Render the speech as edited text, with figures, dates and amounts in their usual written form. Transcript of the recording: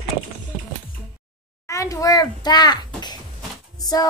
And we're back. So.